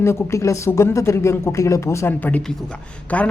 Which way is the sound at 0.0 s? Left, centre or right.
Left.